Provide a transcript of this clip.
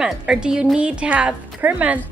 Month, or do you need to have per month?